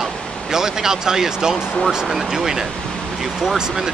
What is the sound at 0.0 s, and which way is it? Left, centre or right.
Speech, centre.